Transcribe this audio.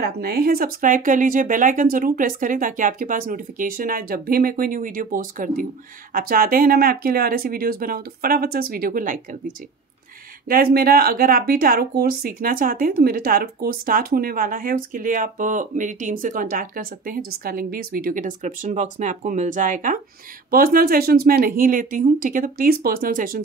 आप नए हैं सब्सक्राइब कर लीजिए, बेल आइकन जरूर प्रेस करें ताकि आपके पास नोटिफिकेशन आए जब भी मैं कोई new video post करती हूँ। आप चाहते हैं ना मैं आपके लिए और ऐसी वीडियोस बनाऊँ तो फटाफट से इस वीडियो को लाइक कर दीजिए। गाइज मेरा अगर आप भी टैरो कोर्स सीखना चाहते हैं तो मेरा tarot course start होने वाला है, उसके लिए आप मेरी टीम से कांटेक्ट कर सकते हैं जिसका लिंक भी इस वीडियो के डिस्क्रिप्शन बॉक्स में आपको मिल जाएगा। पर्सनल सेशंस मैं नहीं लेती हूँ, ठीक है, तो please personal sessions